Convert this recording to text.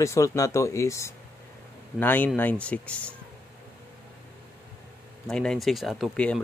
Result nato is 996. 996 at 2 PM.